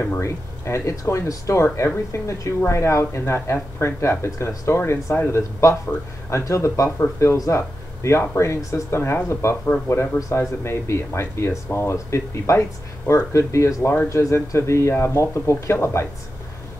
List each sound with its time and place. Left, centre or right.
0.2 s speech: left